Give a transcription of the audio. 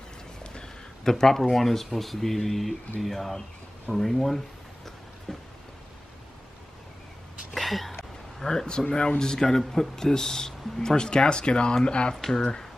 The proper one is supposed to be the marine one. Okay. All right, so now we just got to put this first gasket on after.